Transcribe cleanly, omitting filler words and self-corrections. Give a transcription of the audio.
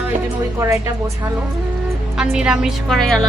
ওই জন্য ওই কড়াইটা বসালো। আর নিরামিষ কড়াই আলাদা।